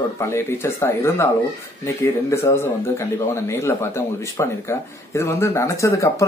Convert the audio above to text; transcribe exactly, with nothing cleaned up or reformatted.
பழைய டீச்சர்ஸ் தான் இருந்தாலும் இன்னைக்கு ரெண்டு சர்ஸை வந்து கண்டிப்பாக நான் நேரில் பார்த்து அவங்களுக்கு விஷ் பண்ணியிருக்கேன். இது வந்து நினைச்சதுக்கு அப்புறம்.